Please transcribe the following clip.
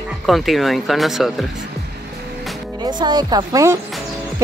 Continúen con nosotros. Cereza de café.